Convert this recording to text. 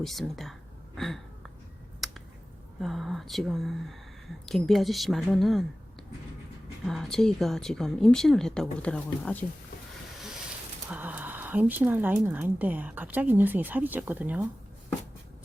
있습니다. 지금 경비 아저씨 말로는 저희가 지금 임신을 했다고 그러더라고요. 아직 임신할 나이는 아닌데 갑자기 이 녀석이 살이 쪘거든요.